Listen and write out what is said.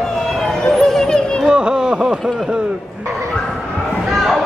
Whoa!